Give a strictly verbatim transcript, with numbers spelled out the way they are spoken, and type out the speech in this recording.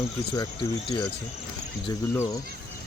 কিছু অ্যাক্টিভিটি আছে যেগুলো।